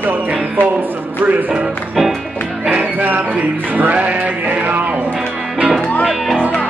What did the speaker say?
Stuck in Folsom Prison, and time keeps dragging on.